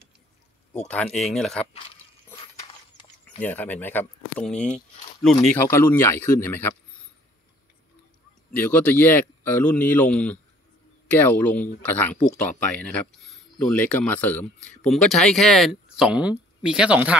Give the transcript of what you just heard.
ปลูกทานเองเนี่ยแหละครับ เนี่ยครับเห็นไหมครับ ตรงนี้รุ่นนี้เขาก็รุ่นใหญ่ขึ้นเห็นไหมครับ เดี๋ยวก็จะแยกรุ่นนี้ลง แก้วลงกระถางปลูกต่อไปนะครับ รุ่นเล็กก็มาเสริม ผมก็ใช้แค่2มีแค่2ถาด